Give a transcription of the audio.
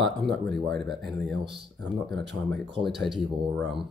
But I'm not really worried about anything else, and I'm not going to try and make it qualitative or